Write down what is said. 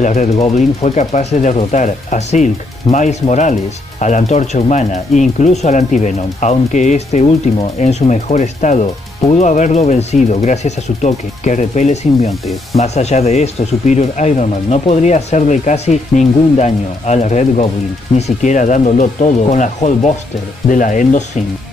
La Red Goblin fue capaz de derrotar a Silk, Miles Morales, a la Antorcha Humana e incluso al Antivenom, aunque este último, en su mejor estado, pudo haberlo vencido gracias a su toque que repele simbiontes. Más allá de esto, Superior Iron Man no podría hacerle casi ningún daño al Red Goblin, ni siquiera dándolo todo con la Hulkbuster de la Endocine.